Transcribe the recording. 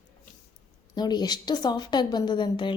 ನೋಡಿ ಎಷ್ಟು ಸಾಫ್ಟಾಗಿ ಬಂದದೆ ಅಂತೇಳಿ.